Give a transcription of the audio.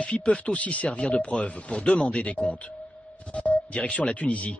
Peuvent aussi servir de preuve pour demander des comptes. Direction la Tunisie.